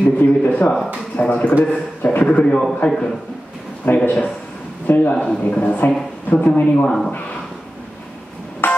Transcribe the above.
BTV としては最後の曲です。じゃあ曲振りをカイ君お願いいたします。それでは聴いてください。東京メリーゴーランド。